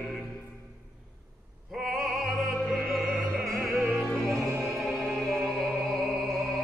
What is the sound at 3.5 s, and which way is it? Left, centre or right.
Opera, right.